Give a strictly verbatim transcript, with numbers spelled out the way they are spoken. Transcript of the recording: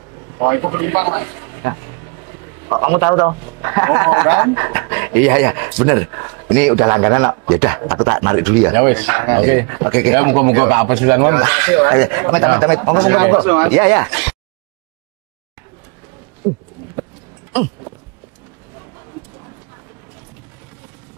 Oh, itu penumpang, Mas. Ya. Oh, kamu tahu toh? Oh, kan? Iya, iya, bener. Ini udah langganan kok. Ya udah, aku tak narik dulu ya. Ya wis. Oke. Oke, oke. Ya muga-muga gak apa susah, Mas. Ayo, amit, amit, amit. Monggo, monggo, monggo. Iya, ya.